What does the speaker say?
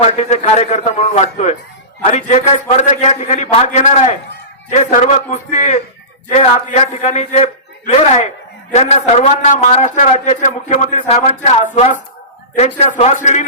पार्टीचे कार्यकर्ता म्हणून वाटतोय. आणि जे काही स्पर्धक या ठिकाणी भाग घेणार आहे, जे सर्व कुस्ती जे या ठिकाणी जे प्लेअर आहे, त्यांना सर्वांना महाराष्ट्र राज्याच्या मुख्यमंत्री साहेबांच्या त्यांच्या स्वाक्षरीने.